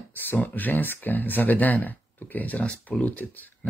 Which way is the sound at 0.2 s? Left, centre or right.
Left.